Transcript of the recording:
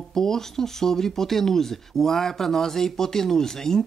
Oposto sobre hipotenusa. O A para nós é hipotenusa.